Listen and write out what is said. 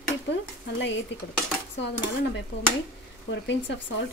தித்திப்பு நல்லா ஏற்றி கொடுக்கும். ஸோ அதனால் நம்ம எப்போவுமே ஒரு pinch of salt.